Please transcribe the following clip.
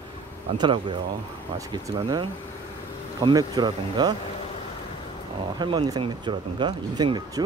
많더라고요. 아시겠지만은 건맥주라든가 할머니 생맥주라든가 인생맥주.